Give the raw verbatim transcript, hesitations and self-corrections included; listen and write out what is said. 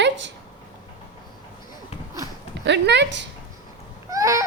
Good night.